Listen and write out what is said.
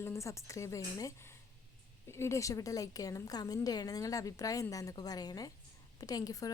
ഒന്ന് സബ്സ്ക്രൈബ് ചെയ്യണേ. വീഡിയോ ഇഷ്ടപ്പെട്ട ലൈക്ക് ചെയ്യണം, കമൻറ്റ് ചെയ്യണം, നിങ്ങളുടെ അഭിപ്രായം എന്താണെന്നൊക്കെ പറയണേ. അപ്പോൾ thank you for.